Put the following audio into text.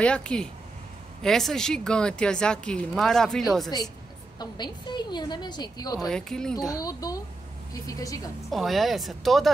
Olha aqui. Essas gigantes aqui, maravilhosas. Estão bem feinhas, né, minha gente? E outra, olha que linda. Tudo que fica gigante. Olha essa, toda.